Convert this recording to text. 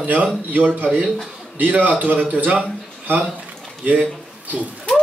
년 2월 8일 리라 아트바닥교장 한예구.